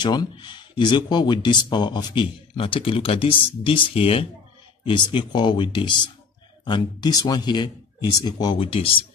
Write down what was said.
Is equal with this power of e. Now take a look at this. This here is equal with this, and this one here is equal with this.